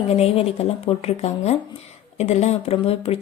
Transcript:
இங்கே நெய்வேலிக்கெல்லாம் போட்டிருக்காங்க. இதெல்லாம் ரொம்பவே பிடிச்சி.